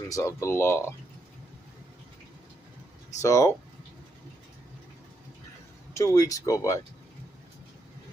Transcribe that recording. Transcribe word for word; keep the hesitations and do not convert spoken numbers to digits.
Of the law. So, two weeks go by.